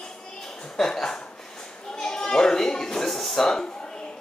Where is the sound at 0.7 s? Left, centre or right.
Centre.